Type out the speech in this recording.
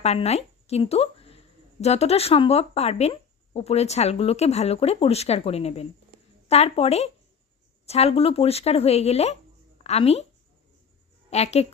নয়, কিন্তু যতটা সম্ভব পারবেন ওপরের ছালগুলোকে ভালো করে পরিষ্কার করে নেবেন। তারপরে ছালগুলো পরিষ্কার হয়ে গেলে আমি এক এক।